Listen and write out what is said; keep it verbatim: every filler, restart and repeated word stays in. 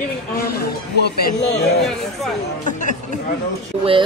Whooping. With.